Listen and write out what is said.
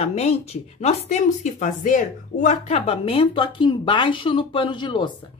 Nós temos que fazer o acabamento aqui embaixo no pano de louça.